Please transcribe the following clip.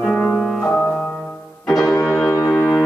(no speech)